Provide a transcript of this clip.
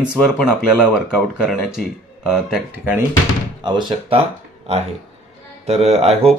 वर पण आपल्याला वर्कआउट करण्याची त्या ठिकाणी आवश्यकता आहे. तर I hope.